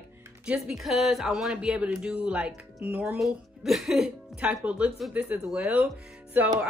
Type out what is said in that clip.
Just because I want to be able to do like normal type of looks with this as well. So.